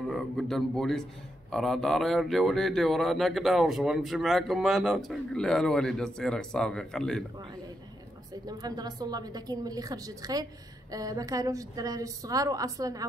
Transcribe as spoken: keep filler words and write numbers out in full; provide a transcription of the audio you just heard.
قدام البوليس، راه داري يا وليدي ورانا كدا وش نمشي معاكم أنا. قال لها الوالدة سير صافي خلينا. لا اله الا الله سيدنا محمد رسول الله. بعدا كاين ملي خرجت خير، آه ما كانوش الدراري الصغار واصلا.